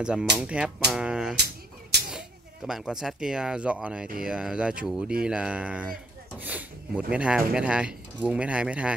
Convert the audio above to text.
Dầm móng thép, các bạn quan sát cái giọ này thì gia chủ đi là 1m2 1m2, vuông 1m2 1m2.